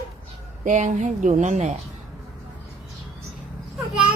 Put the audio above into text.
แดงให้อยู่นั่นแหละ